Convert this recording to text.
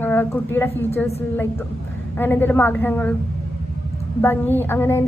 കുട്ടിയുടെ features like അങ്ങനെ എന്തെങ്കിലും ആഗ്രഹങ്ങൾ, ഭംഗി, അങ്ങനെ.